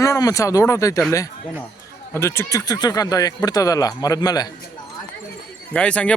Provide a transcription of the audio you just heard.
ನೋಡ ಮಚ್ಚ, ಅದು ಓಡೋತೈತೆ ಅಲ್ಲಿ. ಅದು ಚಿಕ್ ಚಿಕ್ ಚಿಕ್ ಚಿಕ್ ಅಂತ ಎಕ್ ಬಿಡ್ತದಲ್ಲ ಮರದ ಮೇಲೆ. ಗಾಯ್ಸ್, ಹಂಗೆ.